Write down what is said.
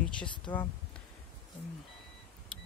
Количество.